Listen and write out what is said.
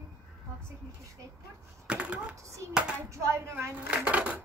Signature skateboard. And if you want to see me like driving around in the